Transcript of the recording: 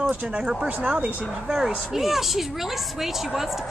Her personality seems very sweet. Yeah, she's really sweet. She wants to